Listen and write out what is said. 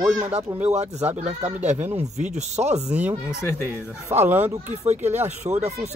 Depois mandar pro meu WhatsApp, ele vai ficar me devendo um vídeo sozinho. Com certeza. Falando o que foi que ele achou da funcionalidade.